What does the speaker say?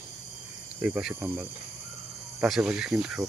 এই পাশে পান বাগান, পাশাপাশি কিন্তু সব।